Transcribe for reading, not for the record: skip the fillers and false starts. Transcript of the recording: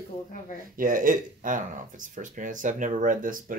Cool cover. Yeah, I don't know if it's the first appearance. I've never read this, but